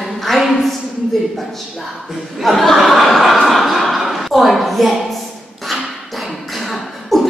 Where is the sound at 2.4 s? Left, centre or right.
Centre.